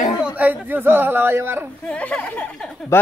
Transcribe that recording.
Ay, Dios solo la va a llevar.